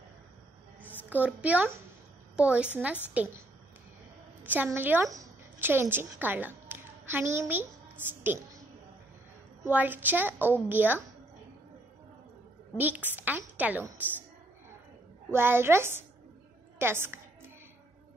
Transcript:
Scorpion, poisonous sting. Chameleon, changing color. Honeybee, sting. Vulture or gear, beaks and talons. Walrus, tusk.